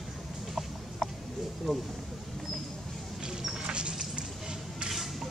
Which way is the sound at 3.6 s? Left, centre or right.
Right.